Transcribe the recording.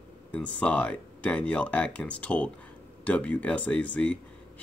Inside, Danielle Atkins told WSAZ.